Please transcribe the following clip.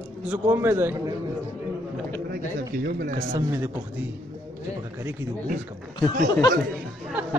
زه کوم مې دی؟ قسم مې دی په خدای چې په ککرۍ کې دې اوبه وڅکم.